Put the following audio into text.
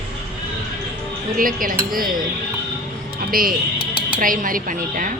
உருளைக்கிழங்கு அப்படியே ஃப்ரை மாதிரி பண்ணிட்டேன்.